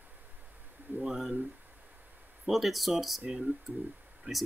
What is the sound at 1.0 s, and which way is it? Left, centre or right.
Speech, centre.